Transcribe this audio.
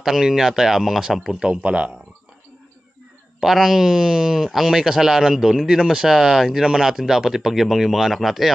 Yun yata mga 10 taon pala. Parang ang may kasalanan doon, hindi naman natin dapat ipagyabang yung mga anak natin. Eh,